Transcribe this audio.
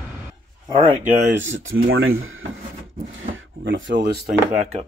All right, guys, it's morning. We're going to fill this thing back up.